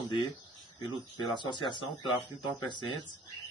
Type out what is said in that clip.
Pela Associação Tráfico de Entorpecentes.